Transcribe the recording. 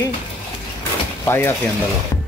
Payo haciéndolo.